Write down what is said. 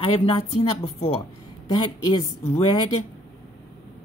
I have not seen that before. That is red.